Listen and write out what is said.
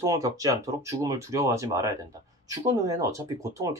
고통을 겪지 않도록 죽음을 두려워하지 말아야 된다. 죽은 후에는 어차피 고통을